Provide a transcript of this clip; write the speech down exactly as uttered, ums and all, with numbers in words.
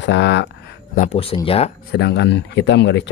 Lampu senja, sedangkan hitam garis.